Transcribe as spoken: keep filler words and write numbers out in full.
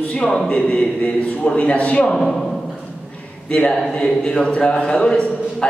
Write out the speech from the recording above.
De, de, de subordinación de, la, de, de los trabajadores.